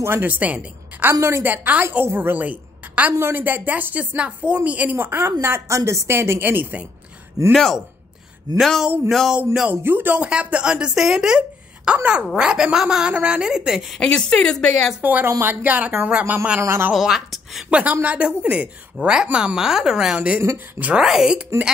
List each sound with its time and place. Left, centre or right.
0.0 s a woman's voice: right
7.5 s speech: centre
9.7 s speech: right; by 13.8 s centre
13.9 s speech: centre
15.0 s a woman's voice: right
15.2 s a woman's voice: right
15.6 s a woman's voice: centre
16.6 s a woman's voice: right
16.9 s speech: centre
17.6 s speech: centre
20.2 s a woman's voice: right
20.8 s speech: centre